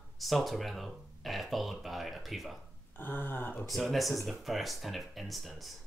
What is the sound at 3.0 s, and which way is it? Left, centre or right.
Speech, left.